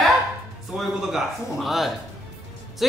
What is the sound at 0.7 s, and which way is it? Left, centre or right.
Speech, centre.